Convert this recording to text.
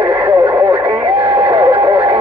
7 4 T, 7 4 T.